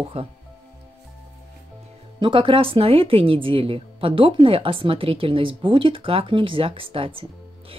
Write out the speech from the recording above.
Но как раз на этой неделе подобная осмотрительность будет как нельзя кстати.